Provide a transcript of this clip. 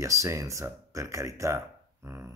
Di assenza, per carità.